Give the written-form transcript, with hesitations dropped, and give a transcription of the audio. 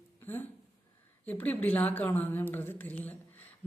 எப்படி இப்படி லாக் ஆனாங்கன்றது தெரியல.